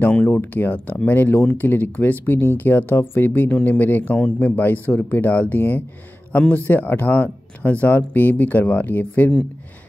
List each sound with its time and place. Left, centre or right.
0.0 s speech: centre
0.3 s speech: left
4.8 s speech: left